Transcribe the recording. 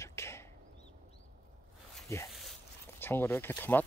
이렇게. 예. 참고로 이렇게 토마토.